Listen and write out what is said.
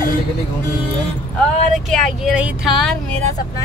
गली घूमी हुई है। और क्या, ये रही थार, मेरा सपना।